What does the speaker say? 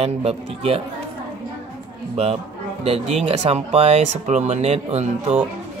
Bab 3 bab. Jadi nggak sampai 10 menit untuk.